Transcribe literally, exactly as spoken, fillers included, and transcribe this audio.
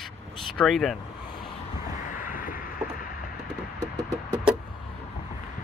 Straight in.